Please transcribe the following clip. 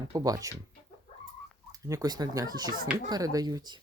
Побачимо. Якось на днях іще сніг передають.